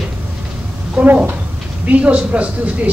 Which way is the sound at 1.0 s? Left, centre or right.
Right.